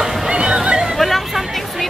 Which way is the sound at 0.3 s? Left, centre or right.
Centre.